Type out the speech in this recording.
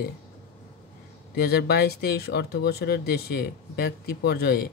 2022-23 অর্থবছরের দেশে ব্যক্তি পর্যায়ে।